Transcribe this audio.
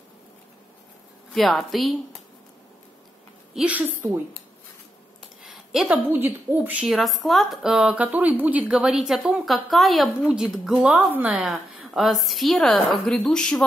Пятый и шестой. Это будет общий расклад, который будет говорить о том, какая будет главная сфера грядущего.